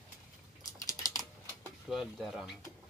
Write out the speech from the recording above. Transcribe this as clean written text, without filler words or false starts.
12 dirham.